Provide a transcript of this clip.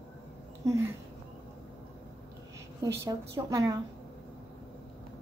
You're so cute, Monroe.